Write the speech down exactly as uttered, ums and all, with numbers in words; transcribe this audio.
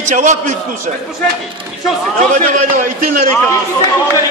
Łapy w górze. Bezpośredni. I ciosy, ciosy. Dawaj, dawaj, dawaj. I tylna ręka.